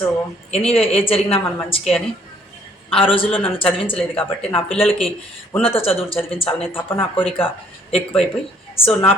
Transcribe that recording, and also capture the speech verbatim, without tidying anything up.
So anyway, ఏది జరిగినా మన మంచికే అని ఆ రోజుల్లో నన్ను చదివించలేదు కాబట్టి నా పిల్లలకి ఉన్నత చదువులు చదివించాలనే తపన, కోరిక ఎక్కువైపోయి, సో నా.